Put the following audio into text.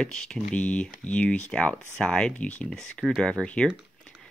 Which can be used outside using the screwdriver here.